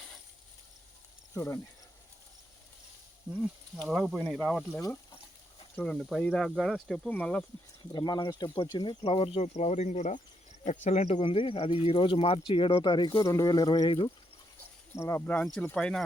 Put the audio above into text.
చూడండి, నల్లగా పోయినాయి, రావట్లేదు. చూడండి, పై దాకా కూడా స్టెప్ మళ్ళీ బ్రహ్మాండంగా స్టెప్ వచ్చింది. ఫ్లవరింగ్ కూడా ఎక్సలెంట్గా ఉంది. అది ఈరోజు మార్చి 7వ తారీఖు 2025. మళ్ళీ బ్రాంచుల పైన.